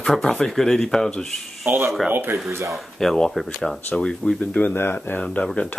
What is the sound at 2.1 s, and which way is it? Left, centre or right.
Speech, right.